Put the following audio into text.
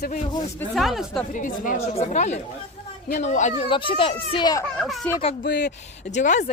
Це ви його специально сюда привезли, чтобы забрали? Не, ну вообще-то все как бы дела за.